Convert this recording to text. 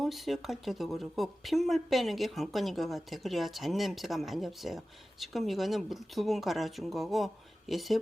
수육할 때도 그러고 핏물 빼는 게 관건인 것 같아요. 그래야 잡냄새가 많이 없어요. 지금 이거는 물을 두 번 갈아준 거고 얘 세.